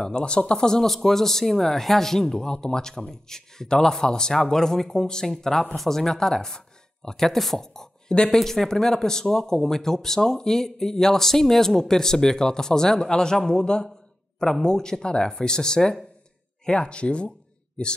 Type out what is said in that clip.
Ela só está fazendo as coisas assim, né, reagindo automaticamente. Então ela fala assim, ah, agora eu vou me concentrar para fazer minha tarefa. Ela quer ter foco. E de repente vem a primeira pessoa com alguma interrupção e ela, sem mesmo perceber o que ela está fazendo, ela já muda para multitarefa. Isso é ser reativo, isso.